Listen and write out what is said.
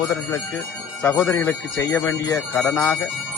சகோதரிகளுக்கு செய்ய வேண்டிய கடனாக.